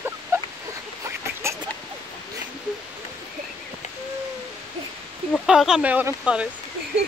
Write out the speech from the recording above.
აღა მეორე მხარეს.